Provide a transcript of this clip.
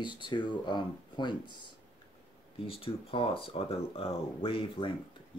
These two points, these two parts are the wavelength.